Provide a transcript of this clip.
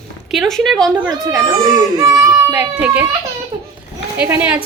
কেরোসিনের গন্ধ বেরোচ্ছে কেন ব্যাগ থেকে? এখানে আছে।